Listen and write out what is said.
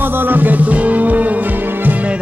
Todo lo que tú me